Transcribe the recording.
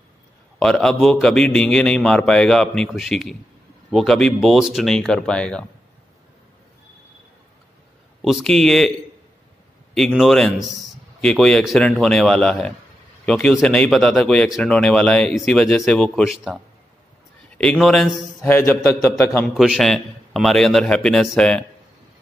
और अब वो कभी डींगे नहीं मार पाएगा अपनी खुशी की, वो कभी बोस्ट नहीं कर पाएगा। उसकी ये इग्नोरेंस कि कोई एक्सीडेंट होने वाला है, क्योंकि उसे नहीं पता था कोई एक्सीडेंट होने वाला है, इसी वजह से वो खुश था। इग्नोरेंस है जब तक, तब तक हम खुश हैं, हमारे अंदर हैप्पीनेस है।